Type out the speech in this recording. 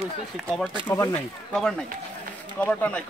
সেই কভারটা কভার নাই, কভারটা নাই।